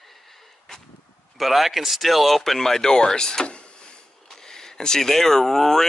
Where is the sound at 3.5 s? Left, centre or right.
Left.